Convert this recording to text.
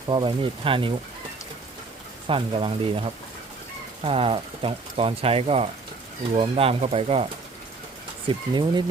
เพราะใบมีด 5 นิ้ว สั้นกำลังดีนะครับ ถ้าตอนใช้ก็รวมด้ามเข้าไปก็ 10 นิ้วนิด